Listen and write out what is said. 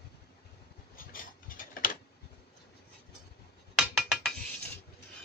(no speech)